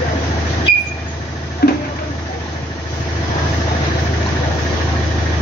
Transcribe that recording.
(no speech)